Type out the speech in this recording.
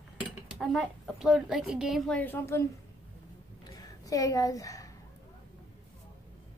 I might upload like a gameplay or something. See you guys.